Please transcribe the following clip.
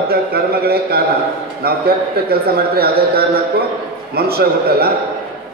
ಕರ್ಮಗಳೇ ಕಾರಣ. ನಾವು ಕೆಟ್ಟ ಕೆಲಸ ಮಾಡಿದ್ರೆ ಯಾವುದೇ ಕಾರಣಕ್ಕೂ ಮನುಷ್ಯ ಹುಟ್ಟಲ್ಲ.